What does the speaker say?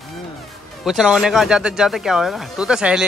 कुछ ना होने का, ज्यादा से ज्यादा क्या होएगा, तू तो सह ले।